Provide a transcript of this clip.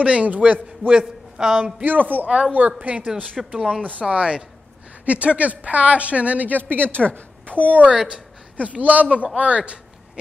Buildings with beautiful artwork painted and stripped along the side. He took his passion and he just began to pour it, his love of art,